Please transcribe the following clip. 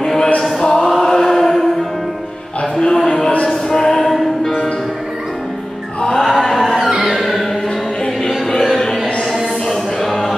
You as a father, I've known you as a friend. I have lived in the goodness of God.